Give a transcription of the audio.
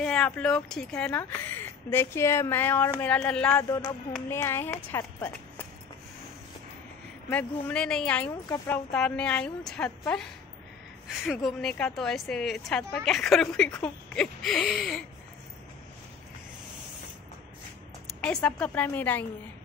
हैं आप लोग ठीक है ना? देखिए मैं और मेरा लल्ला दोनों घूमने आए हैं छत पर। मैं घूमने नहीं आई हूँ, कपड़ा उतारने आई हूँ छत पर। घूमने का तो ऐसे छत पर क्या करूँगी घूम के। ये सब कपड़ा मेरा ही है।